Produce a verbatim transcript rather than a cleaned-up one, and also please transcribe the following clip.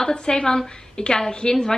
Altijd zei van, ik ga geen